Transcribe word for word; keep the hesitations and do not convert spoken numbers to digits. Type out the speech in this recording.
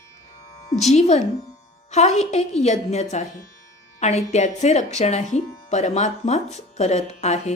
जीवन हाही एक यज्ञच आहे आणि त्याचे रक्षणही परमात्माच करत आहे.